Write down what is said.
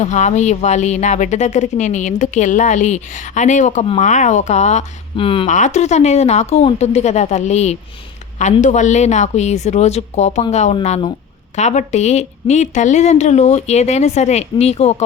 హామీ ఇవ్వాలి, నా బిడ్డ దగ్గరికి నేను ఎందుకు వెళ్ళాలి అనే ఒక ఆతృత అనేది నాకు ఉంటుంది కదా తల్లి. అందువల్లే నాకు ఈ రోజు కోపంగా ఉన్నాను. కాబట్టి నీ తల్లిదండ్రులు ఏదైనా సరే నీకు ఒక